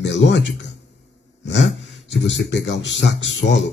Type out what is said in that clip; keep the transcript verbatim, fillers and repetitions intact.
Melódica, né? Se você pegar um sax solo,